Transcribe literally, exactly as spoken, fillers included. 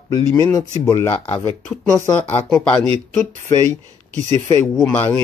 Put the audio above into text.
Limen nan ti bòl la avèk tout nansan akonpanye tout fèy ki se fèy womaren.